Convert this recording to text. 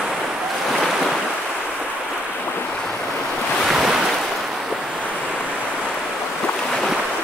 (no speech)